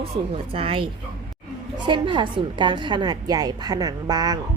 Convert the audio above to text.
สู่หัวใจ เส้นผ่าศูนย์กลางขนาดใหญ่ผนังบาง